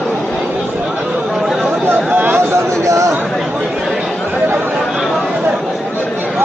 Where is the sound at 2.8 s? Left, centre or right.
Right.